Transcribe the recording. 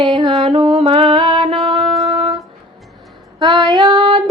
Hanuman.